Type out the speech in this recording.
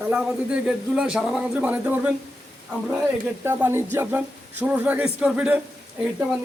তাহলে আমাদের এই গেটগুলো সারা বাংলাদেশে বানাতে পারবেন। আমরা এই গেটটা বানিয়েছি আপনার 1600 টাকা স্কোয়ার ফিটে। এই গেটটা।